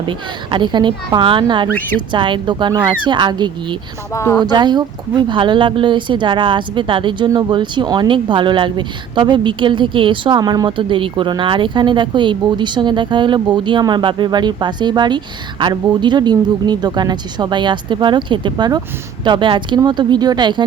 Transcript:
আর এখানে পান আর হচ্ছে চায়ের দোকানও আছে আগে গিয়ে। তো যাই হোক, খুবই ভালো লাগলো এসে। যারা আসবে তাদের জন্য বলছি অনেক ভালো লাগবে। তবে বিকেল থেকে এসো, আমার মতো দেরি করো না। আর এখানে দেখো এই বৌদির সঙ্গে দেখা গেলো, বৌদি আমার বাপের বাড়ির পাশেই বাড়ি, আর বৌদিরও ডিম ঘুগনির দোকান আছে। সবাই আসতে পারো, খেতে পারো। তবে আজকের মতো ভিডিওটা এখানে।